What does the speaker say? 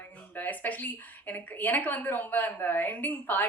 இந்த எஸ்பெஷலி எனக்கு வந்து ரொம்ப அந்த எண்டிங் பார்ட்.